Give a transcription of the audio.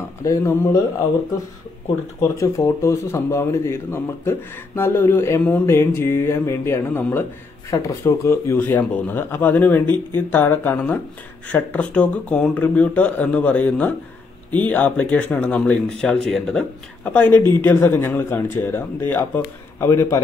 അതായത് നമ്മൾ അവർക്ക് കുറച്ച് ഫോട്ടോസ് സംഭാവന ചെയ്ത് നമുക്ക് നല്ലൊരു എമൗണ്ട് ഏൺ ചെയ്യാൻ വേണ്ടിയാണ് നമ്മൾ ഷട്ടർസ്റ്റോക്ക് യൂസ് ചെയ്യാൻ പോകുന്നത്. അപ്പോൾ അതിനുവേണ്ടി ഈ താഴെ കാണുന്ന ഷട്ടർസ്റ്റോക്ക് കോൺട്രിബ്യൂട്ടർ എന്ന് പറയുന്ന ഈ ആപ്ലിക്കേഷനാണ് നമ്മൾ ഇൻസ്റ്റാൾ ചെയ്യേണ്ടത്. അപ്പോൾ അതിന്റെ ഡീറ്റെയിൽസൊക്കെ ഞങ്ങൾ കാണിച്ചു തരാം. അപ്പോൾ അവർ